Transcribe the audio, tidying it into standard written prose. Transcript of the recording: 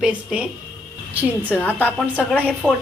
Paste आहे, चिंच. आता आपण सगळं हे फोड.